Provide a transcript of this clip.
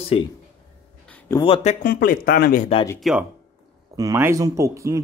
Você. Eu vou até completar, na verdade, aqui, ó, com mais um pouquinho.